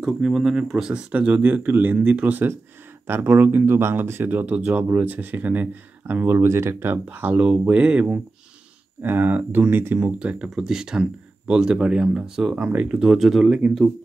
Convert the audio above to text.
শিক্ষক নিবন্ধনের প্রসেসটা যদিও একটু লেন্দি প্রসেস, তারপরেও কিন্তু বাংলাদেশে যত জব রয়েছে সেখানে আমি বলবো যে এটা একটা ভালো ওয়ে এবং দুর্নীতিমুক্ত একটা প্রতিষ্ঠান বলতে পারি আমরা। সো আমরা একটু ধৈর্য ধরলে কিন্তু।